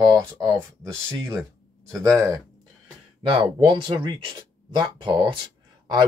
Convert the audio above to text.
Part of the ceiling to there. Now, once I reached that part, I